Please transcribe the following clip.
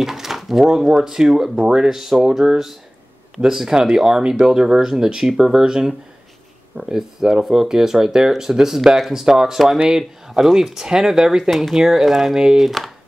World War II British soldiers. This is kind of the army builder version, the cheaper version. If that'll focus right there. So this is back in stock. So I made, I believe, 10 of everything here, and then I made